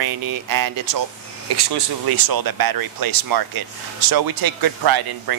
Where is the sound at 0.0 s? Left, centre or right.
Right.